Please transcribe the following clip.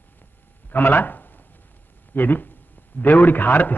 కమల, ఏది దేవుడికి హారతి.